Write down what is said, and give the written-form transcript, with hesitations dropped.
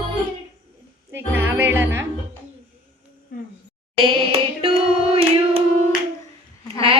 ಈಗ ನಾವ್ ಹೇಳೋಣ. To you.